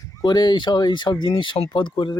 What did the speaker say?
করে এইসব জিনিস সম্পদ করে।